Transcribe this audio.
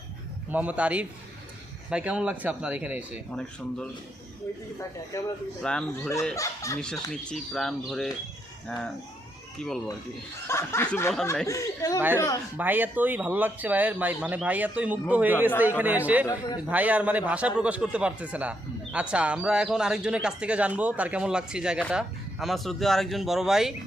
মোহাম্মদ আরিফ ভাই, কেমন লাগছে আপনার এখানে এসে? অনেক সুন্দর, প্রাণ ভরে নিঃশ্বাস নিচ্ছি, প্রাণ ভরে কি বলবো আর কি, কিছু বলার নাই। ভাই এতই ভালো লাগছে ভাইয়ের, মানে ভাই এতই মুগ্ধ হয়ে গেছে এখানে এসে, ভাই আর মানে ভাষা প্রকাশ করতে পারতেছে না। আচ্ছা, আমরা এখন আরেকজনের কাছ থেকে জানবো তার কেমন লাগছে এই জায়গাটা। আমার শ্রদ্ধেয় আরেকজন বড় ভাই।